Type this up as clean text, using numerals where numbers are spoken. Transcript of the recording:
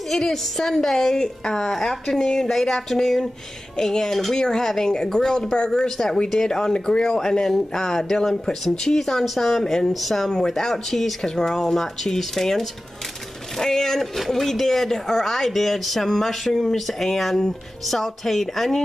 It is Sunday afternoon, late afternoon, and we are having grilled burgers that we did on the grill, and then Dylan put some cheese on some and some without cheese because we're all not cheese fans. And we did, or I did, some mushrooms and sauteed onions.